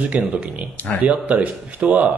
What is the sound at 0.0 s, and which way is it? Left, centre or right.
A man's voice, right.